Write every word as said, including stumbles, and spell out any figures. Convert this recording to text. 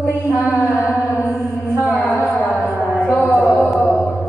Tan, ta, to.